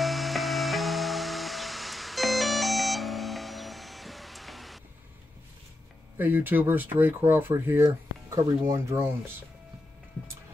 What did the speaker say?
Hey YouTubers, Dre Crawford here, Recovery One Drones.